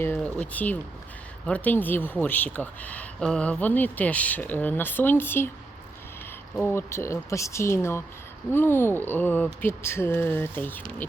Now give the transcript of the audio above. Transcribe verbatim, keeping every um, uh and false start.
Оці гортензії в горщиках. Е, Вони теж е, на сонці, от, е, постійно. Ну, е, під, е, той,